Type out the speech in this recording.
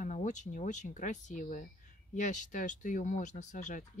Она очень и очень красивая. Я считаю, что ее можно сажать.